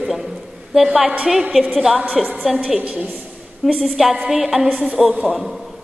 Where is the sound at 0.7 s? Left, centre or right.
Centre.